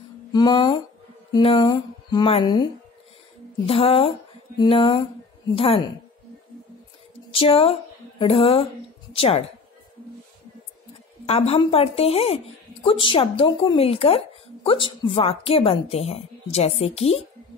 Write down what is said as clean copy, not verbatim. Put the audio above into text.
म न मन, ध न धन, च ढ़ चढ़। अब हम पढ़ते हैं कुछ शब्दों को मिलकर कुछ वाक्य बनते हैं, जैसे कि।